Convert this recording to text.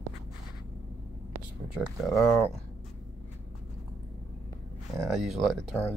Just project that out. And I usually like to turn